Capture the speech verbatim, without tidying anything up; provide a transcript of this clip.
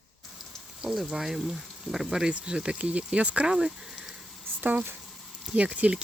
Поливаємо. Барбарис вже такий яскравий став. Як тільки